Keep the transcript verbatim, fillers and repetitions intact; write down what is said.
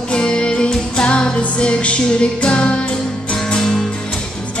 He found a six-shooter gun.